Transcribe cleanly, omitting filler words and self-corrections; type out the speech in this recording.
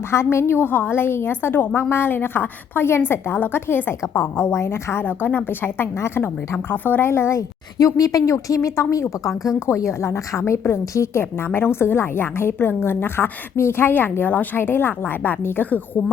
พาร์ตเมนต์อยู่หออะไรอย่างเงี้ยสะดวกมากๆเลยนะคะ พอเย็นเสร็จแล้วเราก็เทใส่กระป๋องเอาไว้นะคะแล้วก็นำไปใช้แต่งหน้าขนมหรือทำครอฟเฟิลได้เลย ยุคนี้เป็นยุคที่ไม่ต้องมีอุปกรณ์เครื่องครัวเยอะแล้วนะคะ ไม่เปลืองที่เก็บนะ ไม่ต้องซื้อหลายอย่างให้เปลืองเงินนะคะ มีแค่อย่างเดียวเราใช้ได้หลากหลายแบบนี้ก็คือคุ้ม